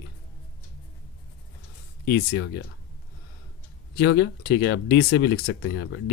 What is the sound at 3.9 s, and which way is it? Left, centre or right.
Speech, left.